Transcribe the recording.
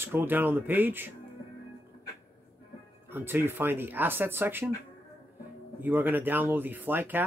Scroll down on the page until you find the asset section. You are going to download the Flycast